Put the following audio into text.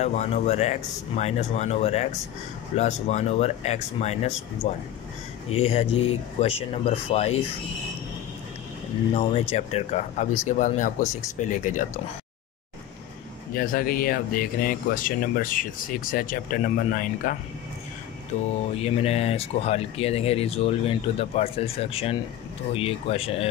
1 over x minus 1 over x plus 1 over x minus 1। ये है जी question number 5 नौवें chapter का। अब इसके बाद मैं आपको 6 पे लेके जाता हूँ। जैसा कि ये आप देख रहे हैं, क्वेश्चन नंबर 6 है चैप्टर नंबर 9 का। तो ये मैंने इसको हल किया। देखें, resolve into the partial fraction। तो ये क्वेश्चन।